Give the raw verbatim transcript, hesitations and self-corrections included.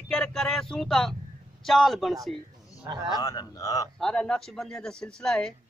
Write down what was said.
जिक्र करे सूं ता चाल बनसी। सारा नक्शबंदियां दा सिलसिला है।